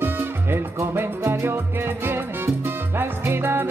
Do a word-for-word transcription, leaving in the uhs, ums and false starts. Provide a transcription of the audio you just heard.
El comentario que tiene la esquina.